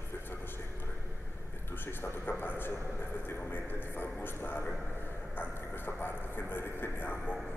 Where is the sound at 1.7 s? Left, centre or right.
Left.